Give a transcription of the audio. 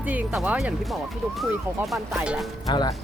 จริงแต่ว่าอย่างที่บอกว่าพี่ดุ๊กคุยเขาก็มั่นใจแหละ เอาละ